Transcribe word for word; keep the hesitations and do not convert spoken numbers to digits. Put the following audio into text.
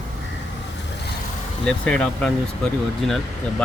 Left side apron చూసుకోరి, original.